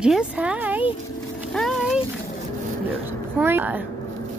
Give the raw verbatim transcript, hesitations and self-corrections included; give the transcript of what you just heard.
Just hi. Hi. There's a plane.